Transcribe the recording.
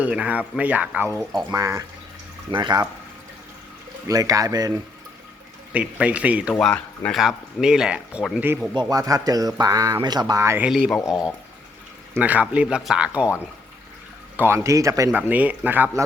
นะครับ ไม่อยากเอาออกมานะครับ เลยกลายเป็น ติดไปอีก4ตัวนะครับ นี่แหละผลที่ผมบอกว่าถ้าเจอปลาไม่สบายให้รีบเอาออก นะครับ รีบรักษาก่อนที่จะเป็นแบบนี้นะครับแล้ว